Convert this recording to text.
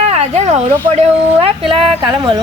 આજે નવરો પડ્યો હું. હા, પેલા કાલે મળવા.